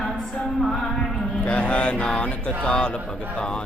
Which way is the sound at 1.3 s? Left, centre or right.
Left.